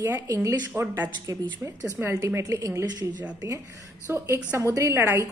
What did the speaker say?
है इंग्लिश और डच के बीच में, जिसमें अल्टीमेटली इंग्लिश जीत जाती है। सो एक समुद्री लड़ाई।